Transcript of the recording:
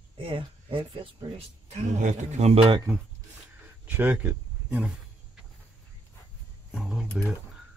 Yeah, it feels pretty tight. We'll have to come back and check it in a little bit.